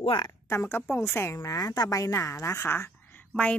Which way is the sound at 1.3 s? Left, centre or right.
Left.